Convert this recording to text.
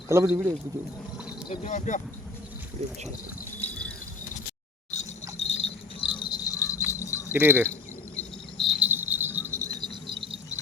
தளபதி video. இரு இரு.